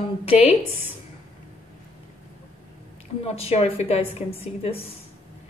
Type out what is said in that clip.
Dates. I'm not sure if you guys can see this.